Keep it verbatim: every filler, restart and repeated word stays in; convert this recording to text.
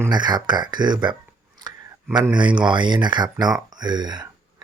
นะครับก็คือแบบ มันหงอยๆนะครับเนาะเออ